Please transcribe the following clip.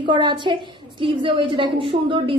করা আছে। স্লিভসেও এই যে দেখেন সুন্দর।